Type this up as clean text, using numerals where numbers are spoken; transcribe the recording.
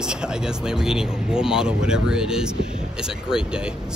I guess Lamborghini or role model, whatever it is. It's a great day.